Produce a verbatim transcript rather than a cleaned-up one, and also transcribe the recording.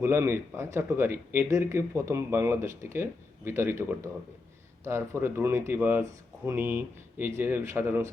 গোলামি, চাটুকারী, এদেরকে প্রথম বাংলাদেশ থেকে বিতাড়িত করতে হবে। তারপরে দুর্নীতিবাজ, খুনি, এই যে সাধারণ।